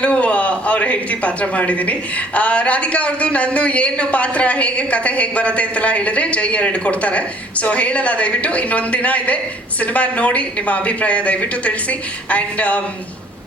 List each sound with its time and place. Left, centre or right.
0.0 s a man's voice: left